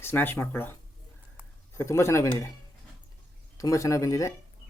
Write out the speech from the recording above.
Smash ಮಾಡ್ಕೊಳ್ಳೋ. So ತುಂಬ ಚೆನ್ನಾಗಿ ಬಂದಿದೆ, ತುಂಬ ಚೆನ್ನಾಗಿ ಬಂದಿದೆ.